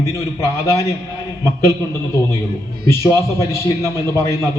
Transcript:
ഇതിനൊരു പ്രാധാന്യം മക്കൾക്കുണ്ടെന്ന് തോന്നുകയുള്ളൂ. വിശ്വാസ പരിശീലനം എന്ന് പറയുന്ന അത്.